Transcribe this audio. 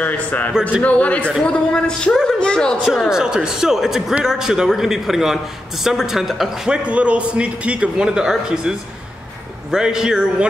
Very sad. But you know what? It's for the Women's Children's Shelter. Shelter. So it's a great art show that we're going to be putting on December 10th. A quick little sneak peek of one of the art pieces right here. One